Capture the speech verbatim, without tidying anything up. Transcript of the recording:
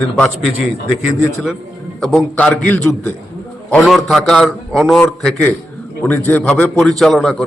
বাজপেয়ীজি দেখিয়ে দিয়েছিলেন এবং কার্গিল যুদ্ধে অনড় থাকার অনড় থেকে উনি যেভাবে পরিচালনা করে।